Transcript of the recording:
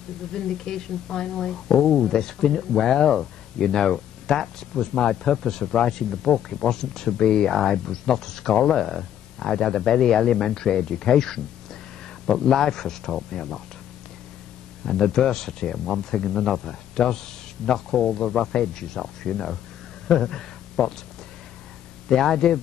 The vindication finally? Oh, well, you know, that was my purpose of writing the book. It wasn't to be, I was not a scholar. I'd had a very elementary education. But life has taught me a lot. And adversity and one thing and another does knock all the rough edges off, you know. But the idea of